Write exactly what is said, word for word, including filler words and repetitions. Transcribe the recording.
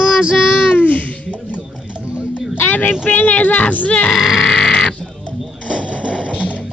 Awesome! Everything is awesome!